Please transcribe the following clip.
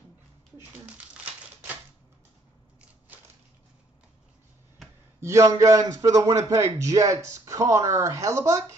Fisher. Young Guns for the Winnipeg Jets, Connor Hellebuyck.